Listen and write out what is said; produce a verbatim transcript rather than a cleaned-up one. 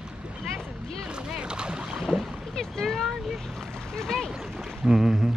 That's a good one there. He just threw on your, your bait. Mm-hmm.